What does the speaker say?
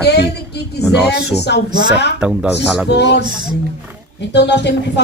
Aqui no nosso sertão das Alagoas. Então nós temos que